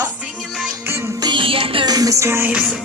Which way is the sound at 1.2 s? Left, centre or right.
Right.